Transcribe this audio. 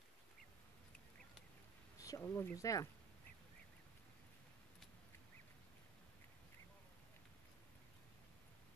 İnşallah güzel.